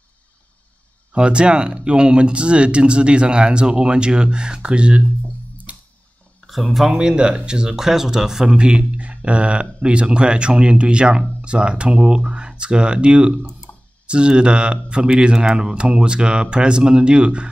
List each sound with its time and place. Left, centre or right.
1.1 s speech: centre
5.7 s music: right
6.4 s speech: centre
6.9 s speech: centre